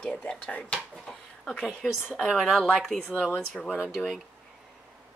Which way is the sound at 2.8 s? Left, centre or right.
Centre.